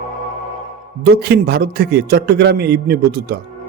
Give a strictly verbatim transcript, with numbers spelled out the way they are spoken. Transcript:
দক্ষিণ ভারত থেকে চট্টগ্রামে ইবনে বতুতা।